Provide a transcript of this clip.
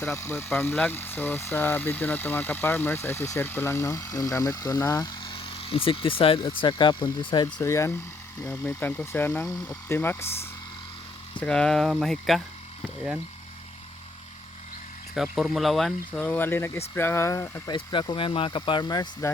Trap Boy Farm Vlog. So sa video na ito mga ka-farmers ay share ko lang, no, yung gamit ko na insecticide at saka fungicide. So yan, gamitan ko siya ng Optimax saka Mahika. So ayan. Saka Formula 1. So wali nag-spray ako, nagpa-spray ako ngayon mga ka-farmers.